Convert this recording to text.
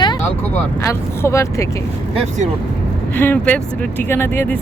আল Khobar. আল Khobar থেকে। Pepsi road. Pepsi road ঠিকানা দিয়ে।